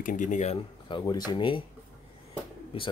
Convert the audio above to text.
Bikin gini kan. Kalau gue di sini bisa.